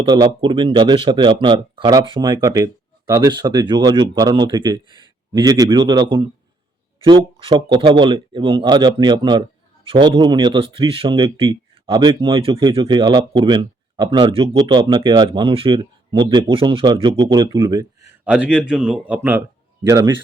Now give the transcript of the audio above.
লাভ করবেন। যাদের সাথে আপনার খারাপ সময় কাটে তাদের সাথে যোগাযোগ বাড়ানো থেকে নিজেকে বিরত রাখুন। চোখ সব কথা বলে এবং আজ আপনি আপনার সহধর্মিণী অর্থাৎ স্ত্রীর সঙ্গে একটি আবেগময় চোখে চোখে আলাপ করবেন। আপনার যোগ্যতা আপনাকে আজ মানুষের মধ্যে প্রশংসার যোগ্য করে তুলবে। আজকের জন্য আপনার যারা মেষ।